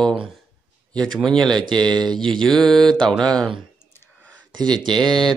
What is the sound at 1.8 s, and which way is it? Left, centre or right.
Speech, right.